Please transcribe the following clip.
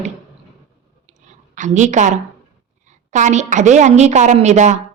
అంగీకారం. కానీ అదే అంగీకారం మీద.